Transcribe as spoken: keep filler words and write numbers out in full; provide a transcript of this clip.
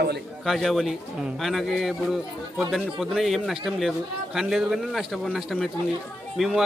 కాజావలి. ఆయనకి ఇప్పుడు పొద్దున్న పొద్దున ఏం నష్టం లేదు, కానీ లేదు కానీ నష్టం నష్టమవుతుంది. మేము.